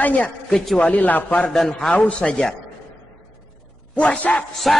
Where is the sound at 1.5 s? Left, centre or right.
Centre.